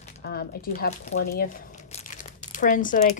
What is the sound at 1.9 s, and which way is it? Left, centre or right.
Crumpling, left.